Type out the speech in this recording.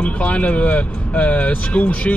Kind of a school shooting.